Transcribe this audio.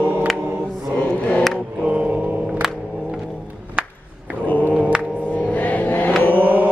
Go, go, go.